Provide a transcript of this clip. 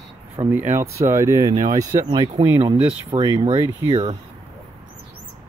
From the outside in. Now I set my queen on this frame right here.